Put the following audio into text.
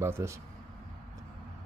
About this.